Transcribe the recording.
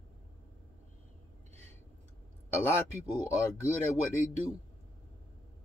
A lot of people are good at what they do.